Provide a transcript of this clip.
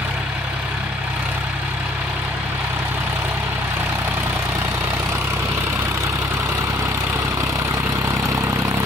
(no speech)